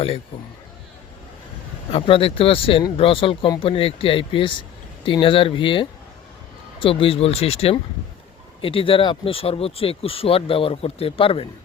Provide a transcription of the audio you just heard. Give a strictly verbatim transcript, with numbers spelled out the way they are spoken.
আলাইকুম। আপনারা দেখতে পাচ্ছেন ড্রসল কোম্পানির একটি আইপিএস, তিন হাজার ভিএ, চব্বিশ ভোল্ট সিস্টেম। এটি দ্বারা আপনি সর্বোচ্চ একুশশো ওয়াট ব্যবহার করতে পারবেন।